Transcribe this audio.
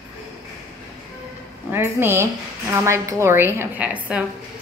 There's me in all my glory. Okay, so.